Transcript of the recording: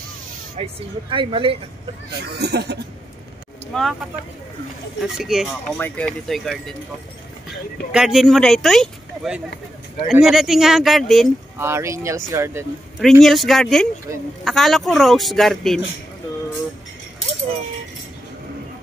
Ay, singot. Ay, mali. Mga kapatid. Ah, sige. Umay kayo dito yung garden ko. Garden mo na ito'y? When? Anya dati nga garden? Reniel's Garden. Reniel's Garden? When? Akala ko Rose Garden. Hello.